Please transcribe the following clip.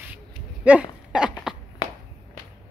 Yeah.